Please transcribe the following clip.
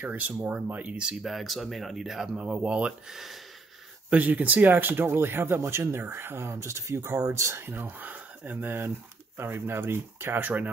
Carry some more in my EDC bag, so I may not need to have them in my wallet. But as you can see, I actually don't really have that much in there. Just a few cards, and then I don't even have any cash right now.